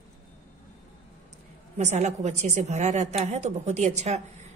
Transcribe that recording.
मसाला खूब अच्छे से भरा रहता है तो बहुत ही अच्छा।